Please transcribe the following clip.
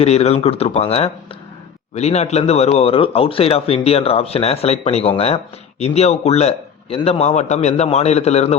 கொடுத்துருப்பாங்க. வெளிநாட்டிலேருந்து வருபவர்கள் out side of இந்தியான்ற ஆப்ஷனை செலக்ட் பண்ணிக்கோங்க. இந்தியாவுக்குள்ள எந்த மாவட்டம், எந்த மாநிலத்திலிருந்து.